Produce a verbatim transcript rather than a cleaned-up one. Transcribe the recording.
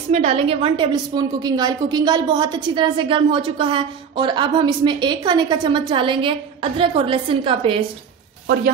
इसमें डालेंगे one tablespoon cooking oil. Cooking oil बहुत अच्छी तरह से गर्म हो चुका है और अब हम इसमें एक खाने का चम्मच डालेंगे अदरक और लहसुन का पेस्ट। और यहाँ।